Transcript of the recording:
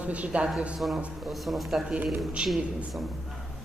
Suicidati o sono stati uccisi, insomma.